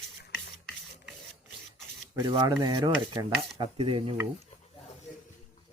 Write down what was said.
ഒരുപാട് നേരം ഉരയ്ക്കണ്ട, കത്തി തേഞ്ഞു പോവും.